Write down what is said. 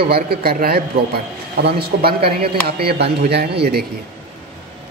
Work कर रहा है प्रॉपर। अब हम इसको बंद करेंगे तो यहाँ पे ये बंद हो जाएगा, ये देखिए।